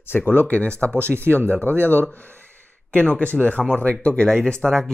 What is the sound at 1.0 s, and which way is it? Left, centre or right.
Speech, right.